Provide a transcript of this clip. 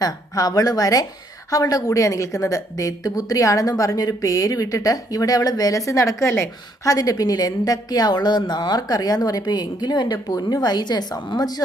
അവള് വരെ അവളുടെ കൂടെയാണ് നിൽക്കുന്നത്. ദത്തുപുത്രിയാണെന്നും പറഞ്ഞൊരു പേര് വിട്ടിട്ട് ഇവിടെ അവൾ വിലസി നടക്കുകയല്ലേ. അതിന്റെ പിന്നിൽ എന്തൊക്കെയാ ഉള്ളതെന്ന് ആർക്കറിയാന്ന് പറഞ്ഞപ്പോൾ എങ്കിലും എന്റെ പൊന്നു വൈജ സമ്മതിച്ചു.